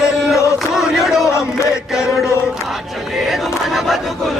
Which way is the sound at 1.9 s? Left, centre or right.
Centre.